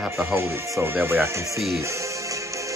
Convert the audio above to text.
I have to hold it so that way I can see it.